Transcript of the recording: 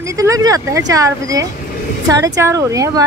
नहीं तो लग जाता है 4 बजे, 4:30 हो रहे हैं।